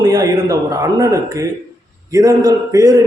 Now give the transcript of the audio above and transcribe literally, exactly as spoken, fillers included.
இருந்த ஒரு அண்ணனுக்கு இரங்கல் பேரணி.